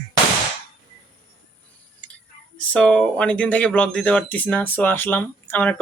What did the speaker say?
So অনেকদিন থেকে blog দিতে পারতিস না, সো আসলাম। আমার একটা।